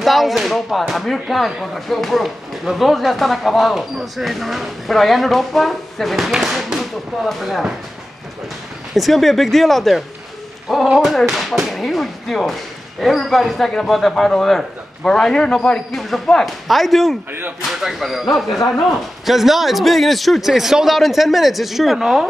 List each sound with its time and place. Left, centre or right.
0.0 s speech: centre
8.9 s speech: centre
17.3 s speech: right
17.6 s speech: centre